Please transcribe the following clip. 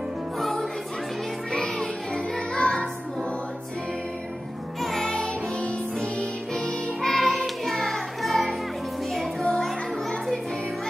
All the teaching is really good and a lot more too. ABC Behaviour Co. Things we adore and love to do.